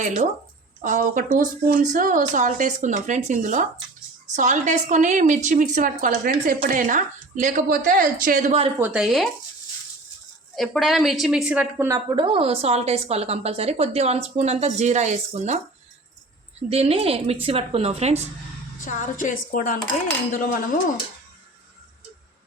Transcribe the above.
ఒక 2 spoons salt వేసుకుందాం friends. ఇందులో సాల్ట్ వేసుకొని మిర్చి మిక్సీ పట్టుకోవాలి ఫ్రెండ్స్ ఎప్పుడైనా, లేకపోతే చేదు బారిపోతాయి. ఎప్పుడైనా మిర్చి మిక్సీ పట్టుకున్నప్పుడు సాల్ట్ వేసుకోవాలి కంపల్సరీ. కొద్దిగా 1 స్పూన్ అంతా జీరా వేసుకుందాం. దీన్ని మిక్సీ పట్టుకుందాం ఫ్రెండ్స్. చారు చేసుకోవడానికి ఇందులో మనము